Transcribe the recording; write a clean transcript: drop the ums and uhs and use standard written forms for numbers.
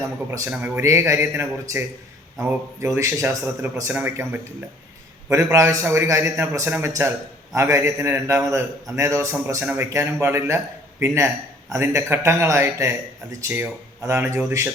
നമുക്ക് പ്രശ്നം. ഒരേ കാര്യത്തിനെക്കുറിച്ച് നമുക്ക് ജ്യോതിഷശാസ്ത്രത്തിൽ പ്രശ്നം വയ്ക്കാൻ പറ്റില്ല. ഒരു പ്രാവശ്യം ഒരു കാര്യത്തിന് പ്രശ്നം വെച്ചാൽ ആ കാര്യത്തിന് രണ്ടാമത് അന്നേ ദിവസം പ്രശ്നം വയ്ക്കാനും പാടില്ല. പിന്നെ അതിന്റെ ഘട്ടങ്ങളായിട്ടേ അത് ചെയ്യൂ. അതാണ് ജ്യോതിഷ.